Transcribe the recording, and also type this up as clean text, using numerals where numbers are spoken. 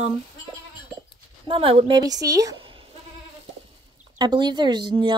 Mama, maybe see? I believe there's